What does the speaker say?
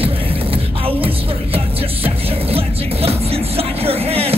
I whisper the deception, planting thoughts inside your head.